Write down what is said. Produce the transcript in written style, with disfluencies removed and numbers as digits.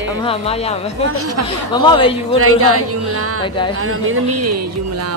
အမမရမယ်မမပဲယူဖို့ ဒရိုက်တာယူမလားအဲ့တော့မင်းသမီးတွေယူမလား။